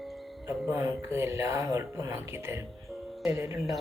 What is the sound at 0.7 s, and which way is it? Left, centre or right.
Speech, right.